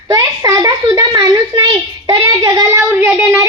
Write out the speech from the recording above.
तो एक साधा सुद्धा माणूस नाही, तर या जगाला ऊर्जा देणारे.